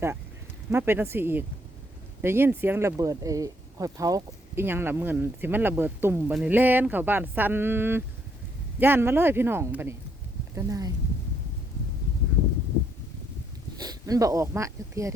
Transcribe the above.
ก็ มาเป็นจั่งซี้อีก ได้ยินเสียงระเบิดไอ้ข่อยเผาอีหยังละมื้อนั้นสิมันระเบิดตุ่มบัดนี้แล่นเข้าบ้านสั่น ย่านมาเลยพี่น้องบัดนี้เจ้านาย มันบ่ออกมาจักเทื่อ